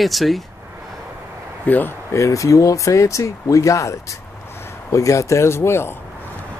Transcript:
Fancy, yeah, and if you want fancy, we got it. We got that as well.